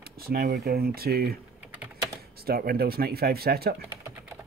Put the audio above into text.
So now we're going to start Windows 95 setup.